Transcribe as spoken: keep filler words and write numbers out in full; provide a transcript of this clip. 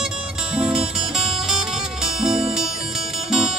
(no speech)